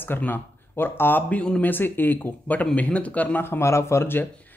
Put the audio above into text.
करना, और आप भी उनमें से एक हो, बट मेहनत करना हमारा फर्ज है।